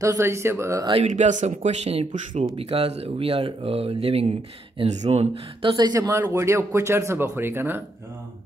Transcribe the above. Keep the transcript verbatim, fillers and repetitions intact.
تاسو حاجي صاحب، I will be ask some question in Pashto because we are uh, living in zone. تاسو حاجي صاحب مال غوړي او کوچ هر څه به خورئ که نه؟